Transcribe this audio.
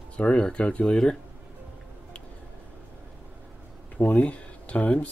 Sorry, our calculator. 20 times